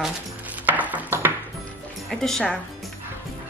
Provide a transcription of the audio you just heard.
Ito siya.